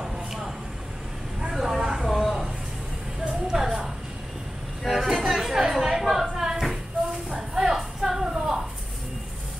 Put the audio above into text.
走了。这 Uber 的。现在是来套餐东城，哎呦，笑这么多。